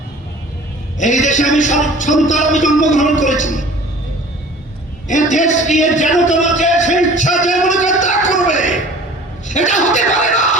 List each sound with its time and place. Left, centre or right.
0.9 s a man's voice: left
5.0 s a man's voice: left
8.3 s a sound: left
9.5 s speech: left